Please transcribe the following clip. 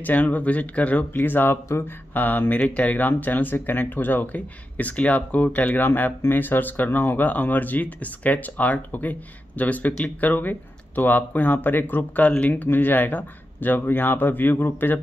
Channel पर visit कर रहे हो प्लीज़ आप मेरे टेलीग्राम चैनल से कनेक्ट हो जाओ। ओके, इसके लिए आपको टेलीग्राम ऐप में सर्च करना होगा अमरजीत sketch art. Okay, जब इस पर क्लिक करोगे तो आपको यहाँ पर एक ग्रुप का लिंक मिल जाएगा। जब यहाँ पर व्यू ग्रुप पे जब